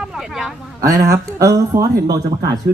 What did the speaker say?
อะไรนะครับ เออฟอสเห็นบอกจะประกาศชื่อ